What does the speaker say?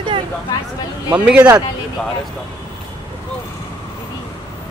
Mummy के साथ।